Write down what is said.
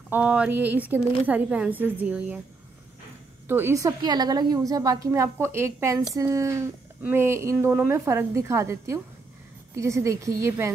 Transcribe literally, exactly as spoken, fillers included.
और ये इसके अंदर ये सारी पेंसिल्स दी हुई हैं। तो इस सब की अलग अलग यूज़ है। बाकी मैं आपको एक पेंसिल में इन दोनों में फ़र्क दिखा देती हूँ कि जैसे देखिए ये पेंसिल।